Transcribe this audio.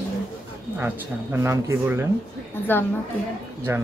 আচ্ছা, আপনার নাম কি বললেন? জান্নাতি।